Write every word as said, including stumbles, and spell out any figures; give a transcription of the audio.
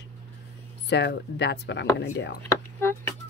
So that's what I'm gonna do.